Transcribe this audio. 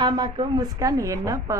आमाको मुस्कान हेर्न।